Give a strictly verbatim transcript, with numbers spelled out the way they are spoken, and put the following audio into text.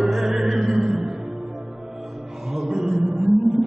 Hallelujah.